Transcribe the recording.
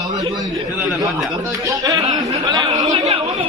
હવે જોઈ.